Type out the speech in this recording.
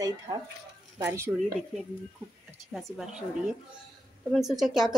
ही था, बारिश हो रही है, देखिए अभी भी खूब अच्छी खासी बारिश हो रही है। तो मैंने सोचा क्या।